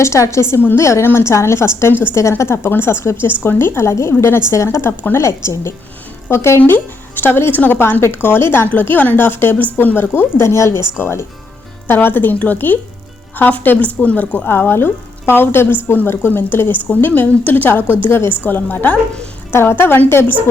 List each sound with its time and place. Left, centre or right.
0.0 s a woman's voice: left
2.4 s a woman's voice: left
6.7 s a woman's voice: left
8.6 s a woman's voice: left
10.4 s a woman's voice: left
10.9 s a woman's voice: left
14.4 s a woman's voice: left
19.5 s a woman's voice: left